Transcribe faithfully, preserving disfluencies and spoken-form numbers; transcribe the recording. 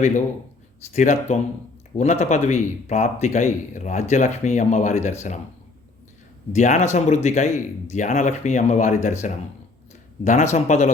పదవిలో స్థిరత్వం, ఉన్నత పదవి ప్రాప్తికై రాజ్యలక్ష్మీ అమ్మవారి దర్శనం. ధ్యాన సమృద్ధికై ధ్యానలక్ష్మీ అమ్మవారి దర్శనం. ధన సంపదల.